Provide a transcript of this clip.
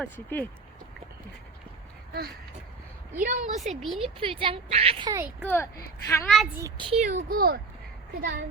집이. 이런 곳에 미니 풀장 딱 하나 있고 강아지 키우고 그다음.